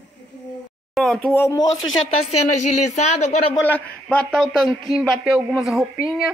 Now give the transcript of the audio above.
Pronto, o almoço já tá sendo agilizado. Agora eu vou lá bater o tanquinho, bater algumas roupinhas.